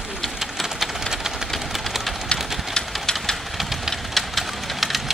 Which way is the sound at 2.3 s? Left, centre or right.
Centre.